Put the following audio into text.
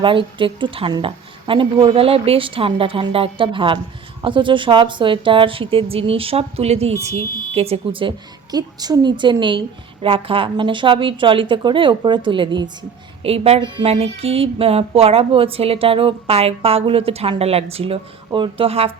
আবার একটু একটু ঠান্ডা, মানে ভোরবেলায় বেশ ঠান্ডা ঠান্ডা একটা ভাব। অথচ সব সোয়েটার, শীতের জিনিস সব তুলে দিয়েছি কেচে কুচে, কিচ্ছু নিচে নেই রাখা, মানে সবই ট্রলিতে করে ওপরে তুলে দিয়েছি। এইবার মানে কি পরাবো, ছেলেটারও পাগুলোতে ঠান্ডা লাগছিল, ওর তো হাফ।